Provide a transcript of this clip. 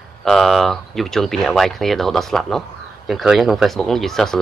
យុវជនពីរនាក់វាយគ្នារហូតដល់ស្លាប់នោះយើងឃើញក្នុង Facebook នោះជាសិស្ស។